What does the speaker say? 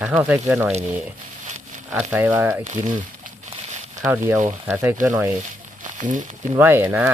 ถ้าเฮาใส่เกลือหน่อยนี่ อาศัยว่ากินคราวเดียว ถ้าใส่เกลือหน่อย กินไวอะนะ